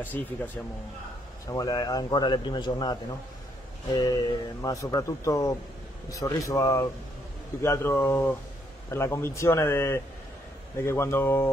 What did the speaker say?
Classifica, siamo ancora alle prime giornate, no? Ma soprattutto il sorriso va più che altro per la convinzione di che quando